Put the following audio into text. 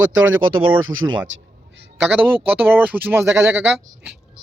করতে পারেন যে কত বড় বড় শ্বশুর মাছ। কাকা, তবু কত বড় বড় শ্বশুর মাছ দেখা যায় কাকা?